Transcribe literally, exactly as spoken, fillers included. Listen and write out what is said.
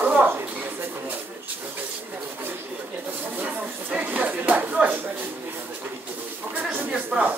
Ти сюди, Льоша. Покажи, що б'єш справа.